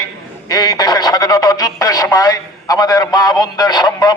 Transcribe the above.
এই দেশের স্বাধীনতা যুদ্ধের সময় আমাদের মা বোনদের সম্ভ্রম।